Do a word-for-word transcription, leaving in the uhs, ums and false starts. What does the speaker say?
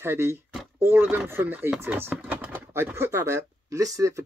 Teddy, all of them from the eighties. I put that up, listed it for